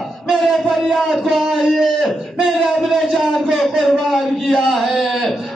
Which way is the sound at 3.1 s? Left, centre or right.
Centre.